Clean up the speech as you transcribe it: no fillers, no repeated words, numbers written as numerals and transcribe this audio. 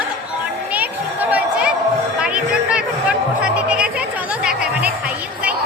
অনেক সুন্দর হয়েছে। বাড়ির জন্য এখন বোন প্রসাদ দিতে গেছে, চলো দেখাই, মানে খাইয়ে যাই।